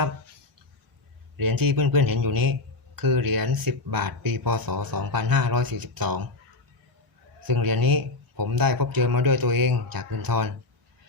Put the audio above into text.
เหรียญที่เพื่อนๆเห็นอยู่นี้คือเหรียญ10 บาทปีพ.ศ. 2542 ซึ่งเหรียญนี้ผมได้พบเจอมาด้วยตัวเองจากเงินทอน